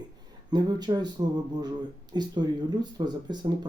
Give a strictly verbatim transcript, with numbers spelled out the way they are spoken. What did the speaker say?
Не вивчають Слово Боже, історію людства записану.